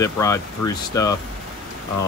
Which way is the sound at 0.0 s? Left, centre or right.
Centre.